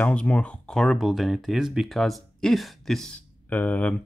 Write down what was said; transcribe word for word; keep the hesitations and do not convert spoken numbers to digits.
Sounds more horrible than it is, because if this um,